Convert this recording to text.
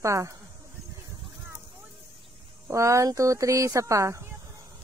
Pa. 1, 2, 3, isa pa.